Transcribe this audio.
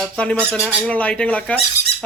തണ്ണിമത്തന് അങ്ങനെയുള്ള ഐറ്റങ്ങളൊക്കെ.